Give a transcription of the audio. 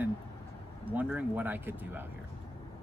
Wondering what I could do out here.